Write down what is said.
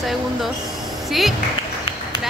Segundos. Sí.